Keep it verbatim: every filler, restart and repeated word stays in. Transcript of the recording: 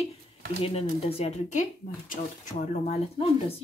ይሄንን እንደዚህ አድርጌ መርጬ አውጥቼዋለሁ ማለት ነው። እንደዚህ።